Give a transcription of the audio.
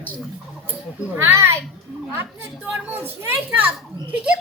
ভাই, আপনার তরমুজ সেই স্বাদ, ঠিকই।